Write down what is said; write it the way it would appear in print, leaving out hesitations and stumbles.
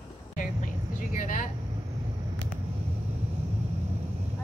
Planes. Did you hear that?